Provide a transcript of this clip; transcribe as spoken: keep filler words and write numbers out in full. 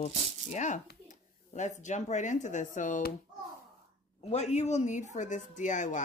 Yeah, let's jump right into this. So what you will need for this D I